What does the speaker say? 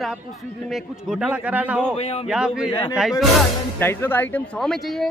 आपको स्विगी में कुछ घोटाला कराना हो या फिर 250 का आइटम 100 में चाहिए।